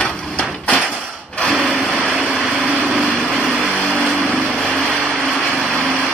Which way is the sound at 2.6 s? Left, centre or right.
Right.